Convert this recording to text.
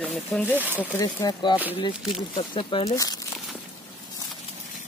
मिथुन जी, तो कृष्ण को आप रिलीज कीजिए सबसे पहले।